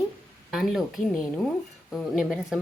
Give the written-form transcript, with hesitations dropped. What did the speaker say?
దానిలోకి నేను నిమ్మరసం.